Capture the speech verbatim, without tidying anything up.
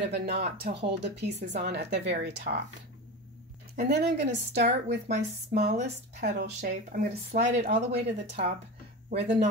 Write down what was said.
Of a knot to hold the pieces on at the very top. And then I'm gonna start with my smallest petal shape. I'm gonna slide it all the way to the top where the knot